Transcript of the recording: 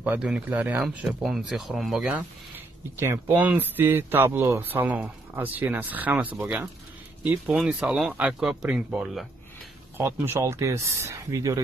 Подъемник lari ham o'sha полностью xrom bo'lgan. Keyin полностью tablo, salon освещение si hammasi bo'lgan. И полный salon aqua print bolalar. 66 S video.